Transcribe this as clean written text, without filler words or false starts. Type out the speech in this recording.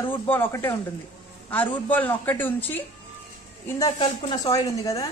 Route ball ఒకటే ఉంటుంది. ఆ రూట్ బాల్ ఒక్కటి ఉంచి ఇందాక కలుపుకున్న సాయిల్ ఉంది కదా.